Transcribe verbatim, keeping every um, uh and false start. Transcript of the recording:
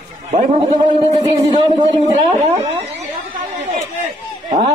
Baik, berebut bola kita saksikan si Domik tadi Mitra.